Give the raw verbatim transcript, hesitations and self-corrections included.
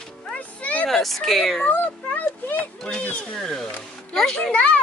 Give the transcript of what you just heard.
I got scared. What are you get scared of? No, no.